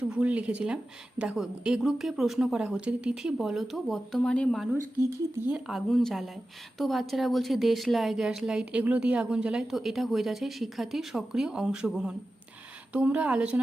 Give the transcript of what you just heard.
ভুল লিখেছিলাম। দেখো, এ গ্রুপকে প্রশ্ন করা হচ্ছে, তিথি বলো তো বর্তমানে মানুষ কি কি দিয়ে আগুন জ্বালায়? তো বাচ্চারা বলছে দেশলাই, গ্যাস লাইট, এগুলো দিয়ে আগুন জ্বালায়। তো এটা হয়ে যাচ্ছে শিক্ষার্থীর সক্রিয় অংশগ্রহণ। তোমরা আলোচনা।